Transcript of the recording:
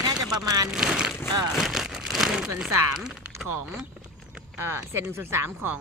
น่าจะประมาณ1/3ของ เศษ1/3ของ